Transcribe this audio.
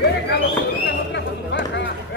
Déjalo, que ahorita no trajo su faja.